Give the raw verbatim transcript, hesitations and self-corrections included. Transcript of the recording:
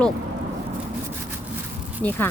ลูก นี่ค่ะ